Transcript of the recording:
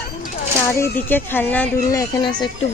চারিদিকে খেলনা দুলনা, এখানে আছে একটু।